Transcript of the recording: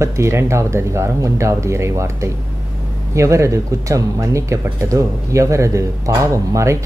32வது அதிகாரம் 1வது இறைவார்த்தை. எவரது குற்றம் மன்னிக்கப்பட்டதோ, எவரது பாவம் மறைக்க